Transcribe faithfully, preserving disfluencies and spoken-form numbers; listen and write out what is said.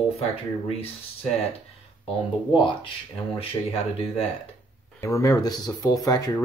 Factory reset on the watch, and I want to show you how to do that. And remember, this is a full factory